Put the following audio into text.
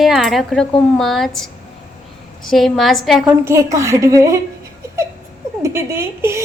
আর এক রকম মাছ, সেই মাছটা এখন কে কাটবে? দিদি।